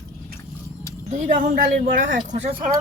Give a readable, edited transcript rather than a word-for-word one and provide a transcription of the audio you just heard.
দুই রকম ডালের বড়া হয়, খোসা ছাড়ানো।